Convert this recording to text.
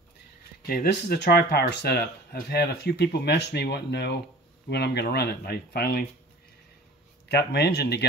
Okay, this is the Tripower setup. I've had a few people message me wanting to know when I'm going to run it, and I finally got my engine together.